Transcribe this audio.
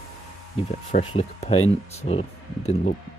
Give it a fresh lick of paint so it didn't look